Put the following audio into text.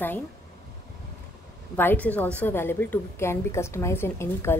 Whites is also available to can be customized in any color.